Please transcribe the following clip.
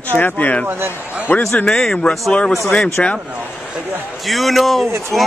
Champion. What is your name, wrestler? What's the name, champ? Do you know who